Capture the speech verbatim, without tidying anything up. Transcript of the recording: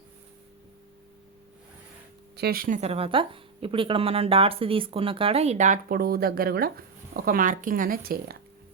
చేసిన తర్వాత ఇప్పుడు ఇక్కడ మనం డాట్స్ తీసుకున్న కాడ ఈ డాట్ పొడవు దగ్గర కూడా ఒక మార్కింగ్ అనేది చేయాలి.